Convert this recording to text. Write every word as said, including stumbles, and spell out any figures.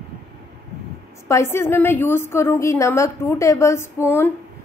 Spices में मैं use करूँगी नमक to table spoon.